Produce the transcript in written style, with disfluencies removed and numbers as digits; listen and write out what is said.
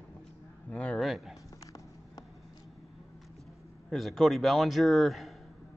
All right. Here's a Cody Bellinger.